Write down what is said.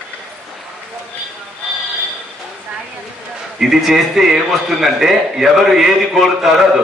ఇది చేస్తే ఏమొస్తుందంటే ఎవరు ఏది కోరుతారో అది.